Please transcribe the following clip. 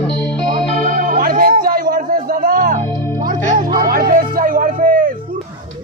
ওয়ারফেজ চাই, ওয়ারফেজ দাদা, ওয়ারফেজ চাই, ওয়ারফেজ।